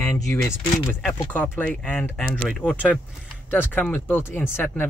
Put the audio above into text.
And USB with Apple CarPlay and Android Auto. It does come with built-in sat-nav.